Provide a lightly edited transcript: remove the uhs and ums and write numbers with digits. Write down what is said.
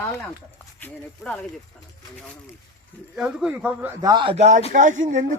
అంటారు. నేను ఎప్పుడు అలాగే చెప్తాను. ఎందుకు ఈ కొబ్బరి అది కాసింది ఎందుకు?